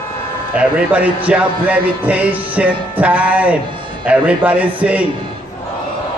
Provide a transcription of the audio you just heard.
Everybody jump, levitation time. Everybody sing.